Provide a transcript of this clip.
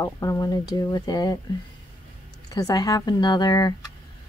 What I'm going to do with it, because I have another.